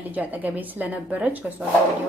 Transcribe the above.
ልጅ አጠገቤ ስለነበረች ከእሷ ጋር ቪዲዮ።